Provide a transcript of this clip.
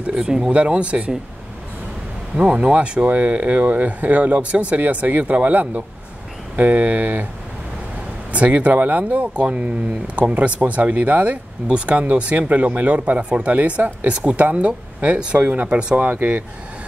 Mudar 11? Sim. No, no acho. La opción sería seguir trabajando. Seguir trabajando con responsabilidad, buscando siempre lo mejor para Fortaleza, escutando. Soy una persona que